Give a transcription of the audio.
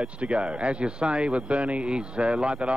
To go. As you say, with Bernie, he's like that.